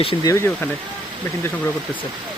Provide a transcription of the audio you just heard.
Machine দিয়ে, ওই যে ওখানে মেশিন দিয়ে সংগ্রহ করতেছে।